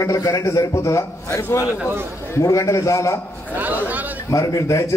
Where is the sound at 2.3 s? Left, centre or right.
Left.